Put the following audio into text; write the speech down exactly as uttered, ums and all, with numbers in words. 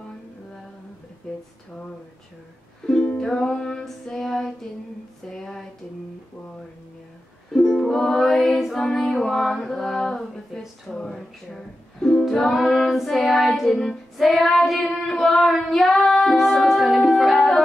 Want love if it's torture. Don't say I didn't, say I didn't warn ya. Boys only want love if it's torture. Don't say I didn't, say I didn't warn ya. So it's gonna be forever.